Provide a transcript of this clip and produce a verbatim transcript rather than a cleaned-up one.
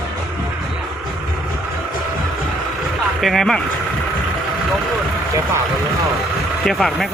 เป็นไงมั่ง เกียร์ฝากมันไม่เข้า เกียร์ฝากไหม